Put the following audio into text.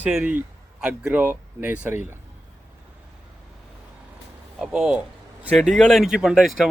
ശരി അഗ്രോ നേഴ്സറിയിലാണ്. അപ്പോൾ ചെടികൾ എനിക്ക് പണ്ടേ ഇഷ്ടമാണ്.